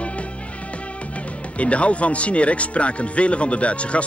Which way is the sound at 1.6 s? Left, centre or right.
Left.